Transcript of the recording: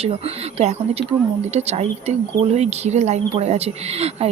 তো এখন দেখছি পুরো মন্দিরটা চারিদিক থেকে গোল হয়ে ঘিরে লাইন পড়ে গেছে। আর।